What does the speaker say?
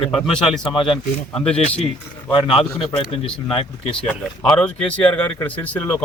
పద్మశాలి సమాజానికి అందజేసి వారిని ఆదుకునే ప్రయత్నం చేసిన నాయకుడు కేసీఆర్ గారు. ఆ రోజు కేసీఆర్ గారు ఇక్కడ సిరిసిల్లలో ఒక